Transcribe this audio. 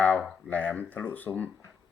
าวแหลมทะลุซุ้ม